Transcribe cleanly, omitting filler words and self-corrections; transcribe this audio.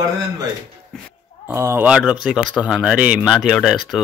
Wardrobe चाहिँ कस्तो छ भन्दाखेरि माथि एउटा यस्तो।